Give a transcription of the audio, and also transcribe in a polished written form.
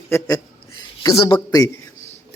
कसं बघतंय.